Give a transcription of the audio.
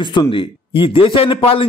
ఈ దేశాన్ని పాలించే.